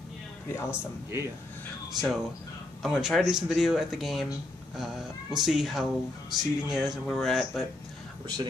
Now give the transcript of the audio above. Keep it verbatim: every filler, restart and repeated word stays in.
Pretty awesome. Yeah. So I'm gonna try to do some video at the game. Uh, we'll see how seating is and where we're at, but We're sitting.